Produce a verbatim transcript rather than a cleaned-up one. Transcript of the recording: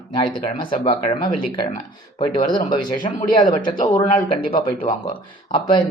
ஞாயிற்றுக்கிழமை, செவ்வாய்க்கிழமை, வெள்ளிக்கிழமை போயிட்டு வர்றது ரொம்ப விசேஷம். முடியாத பட்சத்தில் ஒரு நாள் கண்டிப்பாக போயிட்டு வாங்க. அப்போ.